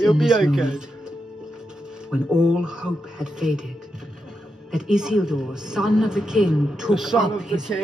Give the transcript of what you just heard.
It'll be okay. When all hope had faded, that Isildur, son of the king, took up his